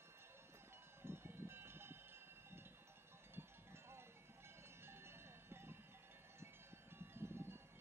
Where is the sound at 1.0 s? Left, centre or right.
Right.